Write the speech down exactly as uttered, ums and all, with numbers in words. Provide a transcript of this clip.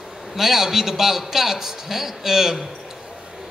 Nou ja, wie de bal kaatst, hè, uh,